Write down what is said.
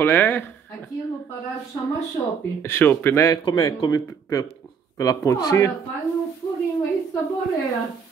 Qual é? Aqui no Pará chama chope. Chope, né? Como é? Come pela pontinha? Olha, faz um furinho aí, saboreia.